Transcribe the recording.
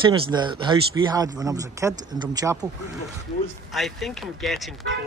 Same as the house we had when I was a kid in Drumchapel. I think I'm getting close.